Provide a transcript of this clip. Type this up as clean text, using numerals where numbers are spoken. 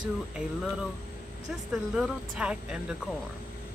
Do just a little tact and decorum.